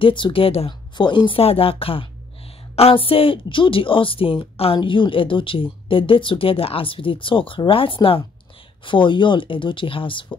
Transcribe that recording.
Dey together for inside that car, and say Judy Austin and Yul Edochie, they dey together as we dey talk right now for Yul Edochie house.